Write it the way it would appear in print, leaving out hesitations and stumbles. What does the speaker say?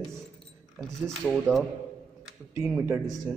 And this is so the 15 meter distance.